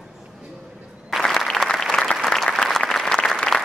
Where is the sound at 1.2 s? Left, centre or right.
Centre.